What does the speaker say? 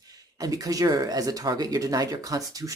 And because you're, as a target, you're denied your constitutional